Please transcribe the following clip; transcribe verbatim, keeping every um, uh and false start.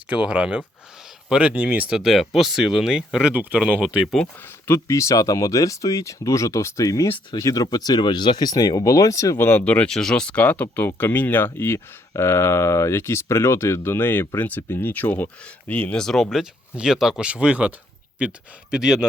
Кілограмів. Передній міст іде посилений, редукторного типу. Тут п'ятдесята модель стоїть, дуже товстий міст, гідропідсилювач захисній оболонці. Вона, до речі, жорстка, тобто каміння і е, якісь прильоти до неї, в принципі, нічого їй не зроблять. Є також вигод під, під'єднаний.